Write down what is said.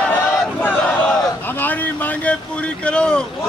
हमारी मांगे पूरी करो।